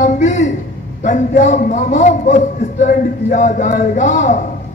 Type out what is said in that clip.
भी टंट्या मामा bus stand किया जाएगा।